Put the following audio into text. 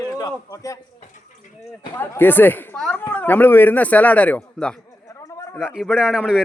കേസേ, നമ്മൾ വരുന്ന സ്ഥലം അവിടെ അറിയോ? എന്താ ഇവിടെയാണ് നമ്മൾ.